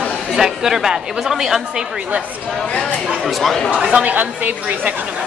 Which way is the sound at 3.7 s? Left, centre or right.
Right.